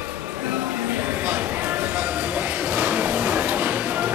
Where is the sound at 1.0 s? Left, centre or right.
Right.